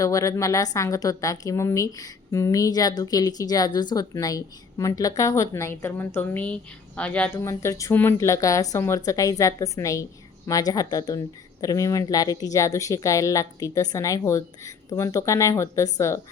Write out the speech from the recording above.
वरद मला सांगत होता की मम्मी, मी जादू केली की जादूच होत नाही. म्हटलं का होत नाही? तर म्हणतो मी जादू मंत्र छू म्हटलं का समोरचं काही जातच नाही माझ्या हातातून. तर मी म्हटलं अरे ती जादू शिकायला लागती, तसं नाही होत. तो म्हणतो का नाही होत तसं?